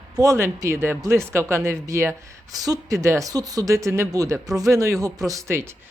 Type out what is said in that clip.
Полем піде, блискавка не вб'є, в суд піде, суд судити не буде, провину його простить.